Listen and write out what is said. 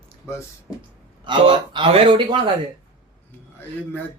બસ. તો હવે રોટી કોણ ખાશે? એ મેં.